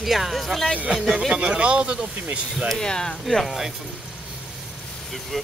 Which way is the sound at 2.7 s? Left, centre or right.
Centre.